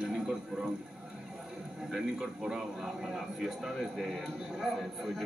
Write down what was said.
Le han incorporado a la fiesta desde fue.